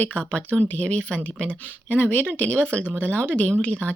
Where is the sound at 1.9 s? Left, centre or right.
Left.